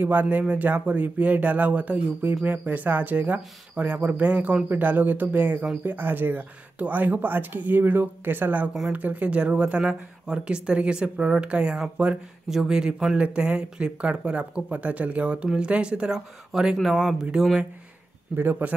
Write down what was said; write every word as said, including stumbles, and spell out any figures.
बाद नहीं, मैं जहाँ पर U P I डाला हुआ था U P I में पैसा आ जाएगा और यहाँ पर बैंक अकाउंट पे डालोगे तो बैंक अकाउंट पे आ जाएगा। तो I hope आज की ये वीडियो कैसा लगा कमेंट करके ज़रूर बताना, और किस तरीके से प्रोडक्ट का यहाँ पर जो भी रिफंड लेते हैं फ्लिपकार्ट पर आपको पता चल गया होगा। तो मिलते हैं इसी तरह और एक नवा वीडियो में। वीडियो पसंद।